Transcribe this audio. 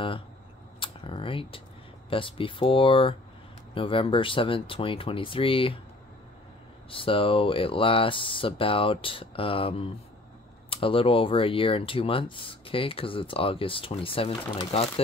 Alright, best before November 7th, 2023. So it lasts about a little over a year and 2 months, okay, because it's August 27th when I got this.